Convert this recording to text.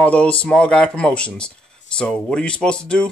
All those small guy promotions. So what are you supposed to do?